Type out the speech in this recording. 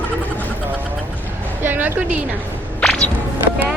อย่างน้อยก็ดีนะ แก